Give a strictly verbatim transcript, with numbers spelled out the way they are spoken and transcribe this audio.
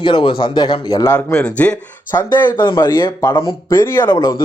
ஒரு சந்தேகம் எல்லாருக்குமே இருந்துச்சு. சந்தேகத்தது மாதிரியே படமும் பெரிய அளவில் வந்து.